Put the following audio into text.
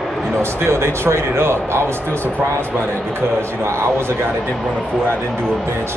You know, still they traded up. I was still surprised by that because, you know, I was a guy that didn't run a 4, I didn't do a bench.